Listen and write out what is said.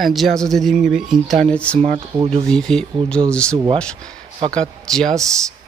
Yani cihazda dediğim gibi internet, smart, uydu, Wi-Fi, uydu alıcısı var. Fakat cihaz